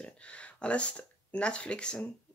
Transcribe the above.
Al is het Netflixen.